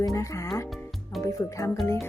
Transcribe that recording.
ด้วยนะคะ ลองไปฝึกทำกันเลย